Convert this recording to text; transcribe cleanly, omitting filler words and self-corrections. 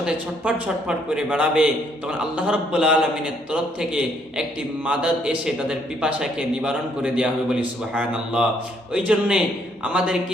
ছটফট ছটফট করে বেড়াবে, তখন আল্লাহ রাব্বুল আলামিনের তরফ থেকে একটি মাদাদ এসে তাদের পিপাসাকে নিবারণ করে দেওয়া হবে বলি সুবহানাল্লাহ। ওই জন্যে আমাদেরকে।